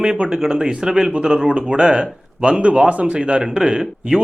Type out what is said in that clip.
சிறுமைப்பட்டு கிடந்த இஸ்ரவேல் புத்திரரோடு கூட வந்து வாசம் செய்தார் என்று.